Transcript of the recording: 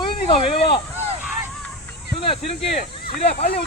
소윤이가 왜 와? 현우야, 지름길! 지뢰 빨리.